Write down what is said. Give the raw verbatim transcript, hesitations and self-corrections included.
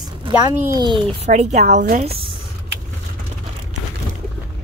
Yummy, Freddy Galvis.